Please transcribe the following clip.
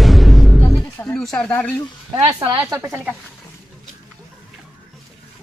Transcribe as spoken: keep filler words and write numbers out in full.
जल्दी दे साला। लू सरदार लू। ए साला, ए, चल पैसा निकाल।